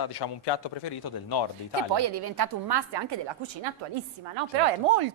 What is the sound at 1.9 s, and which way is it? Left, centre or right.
A woman's voice, right.